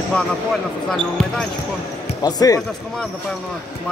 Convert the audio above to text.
На полі, на футзальному майданчику. Василь! Кожна з команд, напевно,